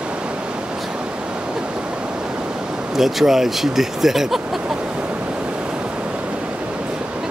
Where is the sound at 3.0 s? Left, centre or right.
Centre.